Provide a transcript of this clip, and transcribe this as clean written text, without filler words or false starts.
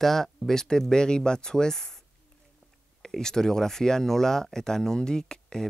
Beste begi batzuez historiografia nola eta nondik.